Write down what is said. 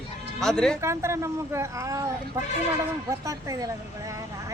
ಆದ್ರೆ ಮುಖಾಂತರ ನಮ್ಗೆ ಆ ಭಕ್ತಿ ಮಾಡೋದು ಗೊತ್ತಾಗ್ತಾ ಇದೆಯಲ್ಲ ಗುರುಗಳೇ.